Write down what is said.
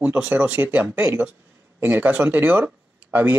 0.07 amperios. En el caso anterior había